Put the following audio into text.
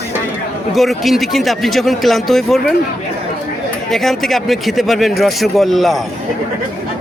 গরু কিনতে কিনতে আপনি যখন ক্লান্ত হয়ে পড়বেন, এখান থেকে আপনি খেতে পারবেন রসগোল্লা।